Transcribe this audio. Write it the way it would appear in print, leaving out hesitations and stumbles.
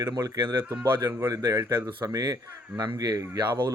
ಗಿಡಮೂಲಿಕೆ ಅಂದರೆ ತುಂಬ ಜನಗಳಿಂದ ಹೇಳ್ತಾ ಇದ್ರು, ಸ್ವಾಮಿ ನಮಗೆ ಯಾವಾಗಲೂ.